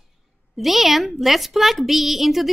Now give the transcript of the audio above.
Then let's plug b into the